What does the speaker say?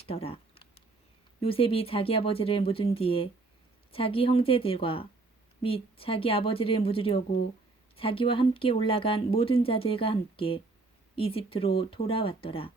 더라. 요셉이 자기 아버지를 묻은 뒤에 자기 형제들과 및 자기 아버지를 묻으려고 자기와 함께 올라간 모든 자들과 함께 이집트로 돌아왔더라.